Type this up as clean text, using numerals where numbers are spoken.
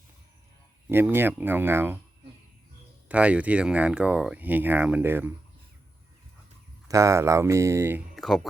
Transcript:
เงียบๆเงาๆ ถ้าอยู่ที่ทำงานก็เฮฮาเหมือนเดิม ถ้าเรามีครอบ